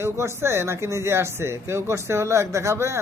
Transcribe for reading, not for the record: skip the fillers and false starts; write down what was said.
কেউ করছে নাকি নিজে আসছে? কেউ করছে হলো এক দেখাবে।